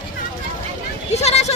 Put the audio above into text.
কিশোর আসো।